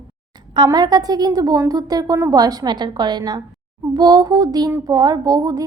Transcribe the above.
আমার কাছে কিন্তু বন্ধুত্বের কোনো বয়স ম্যাটার করে না। বহু দিন পর, বহুদিন।